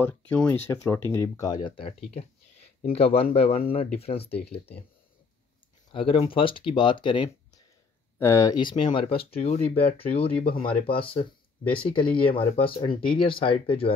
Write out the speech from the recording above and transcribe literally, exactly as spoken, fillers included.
और क्यों इसे फ्लोटिंग रिब कहा जाता है, ठीक है। इनका one by one ना डिफरेंस देख लेते हैं। अगर हम फर्स्ट की बात करें, इसमें हमारे पास ट्रू रिब है। ट्रू रिब हमारे पास बेसिकली ये हमारे पास इंटीरियर साइड पे जो है।